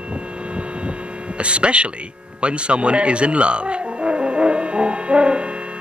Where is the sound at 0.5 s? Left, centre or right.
Right.